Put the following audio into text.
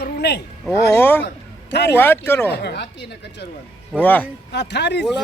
કરવું નહીં. ઓહો, શું વાત કરો! વાહ. આ થારી જ.